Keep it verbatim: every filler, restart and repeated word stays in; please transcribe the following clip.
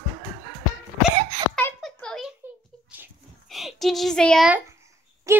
I put Chloe. Did you see her? Give